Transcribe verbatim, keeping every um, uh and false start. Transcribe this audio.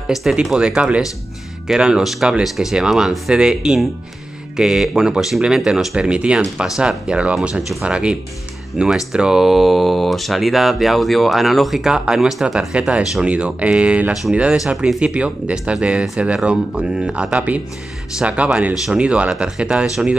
Este tipo de cables, que eran los cables que se llamaban C D in, que bueno, pues simplemente nos permitían pasar, y ahora lo vamos a enchufar aquí, nuestra salida de audio analógica a nuestra tarjeta de sonido. En las unidades al principio, de estas de C D ROM ATAPI, sacaban el sonido a la tarjeta de sonido.